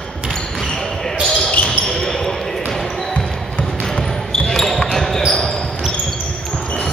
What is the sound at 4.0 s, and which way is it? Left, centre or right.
Basketball bounce, centre.